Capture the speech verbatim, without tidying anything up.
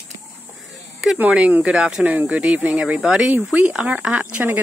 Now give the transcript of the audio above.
Good morning, good afternoon, good evening, everybody. We are at Ceningan.